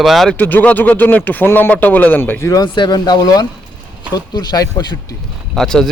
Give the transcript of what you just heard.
ভাই, আর একটু যোগাযোগের জন্য একটু ফোন নাম্বারটা বলে দেন ভাই। 01711 70 60 65। আচ্ছা।